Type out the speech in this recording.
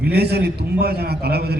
ವಿಲೇಜಲ್ಲಿ ತುಂಬ ಜನ ಕಲಾವಿದರು.